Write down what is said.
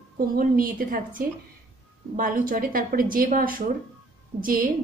কোমল নিয়েতে থাকছে বালুচরে। তারপরে যে বাসর, যে।